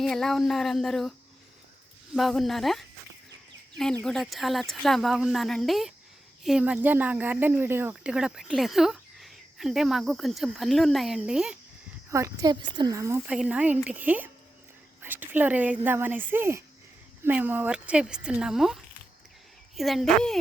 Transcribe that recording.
ఎలా ఉన్నారు అందరూ? బాగున్నారా? నేను కూడా చాలా చాలా బాగున్నానండి. ఈ మధ్య నా గార్డెన్ వీడియో ఒకటి కూడా పెట్టలేదు. అంటే మాకు కొంచెం పనులు ఉన్నాయండి. వర్క్ చేపిస్తున్నాము పైన ఇంటికి. ఫస్ట్ ఫ్లోర్ వేద్దామనేసి మేము వర్క్ చేపిస్తున్నాము. ఇదండి.